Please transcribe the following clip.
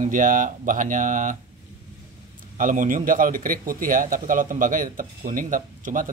Dia bahannya aluminium, dia kalau dikerik putih ya, tapi kalau tembaga ya tetap kuning, cuma